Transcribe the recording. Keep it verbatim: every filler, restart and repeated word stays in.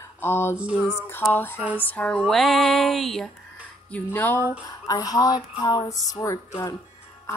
All news call his her way. You know, I hope how it's work done.